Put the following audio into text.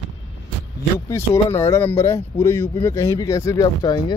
UP 16 Noida number है। पूरे UP में कहीं भी कैसे भी आप चाहेंगे।